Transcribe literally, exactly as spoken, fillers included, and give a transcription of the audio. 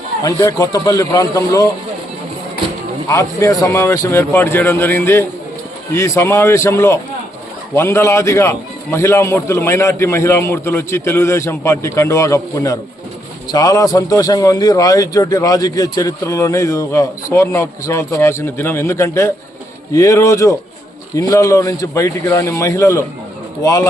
అంటే కొత్తపల్లి ప్రాంతంలో ఆత్మీయ సమావేశం ఏర్పాటు చేయడం జరిగింది. ఈ సమావేశంలో వందలాదిగా మహిళామూర్తులు, మైనార్టీ మహిళామూర్తులు వచ్చి తెలుగుదేశం పార్టీ కండువా కప్పుకున్నారు. చాలా సంతోషంగా ఉంది. రాయచోటి రాజకీయ చరిత్రలోనే ఇది ఒక సువర్ణ అక్షరాలతో రాసిన దినం. ఎందుకంటే ఏ రోజు ఇళ్లలో నుంచి బయటికి రాని మహిళలు వాళ్ళ.